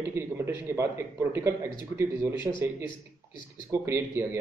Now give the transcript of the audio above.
की रिकमेंडेशन के बाद एक political executive resolution से इसको क्रिएट किया गया।